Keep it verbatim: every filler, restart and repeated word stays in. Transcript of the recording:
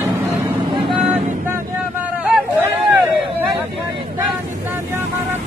افغانستان اسلامیه امارت. افغانستان اسلامی امارت.